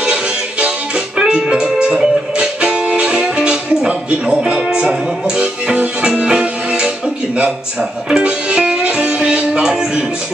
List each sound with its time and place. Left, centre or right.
0.0 s music: centre
8.1 s music: right